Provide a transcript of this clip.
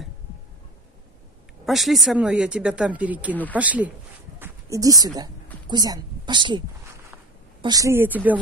Пошли со мной, я тебя там перекину. Пошли. Иди сюда, Кузян, пошли. Пошли, я тебя.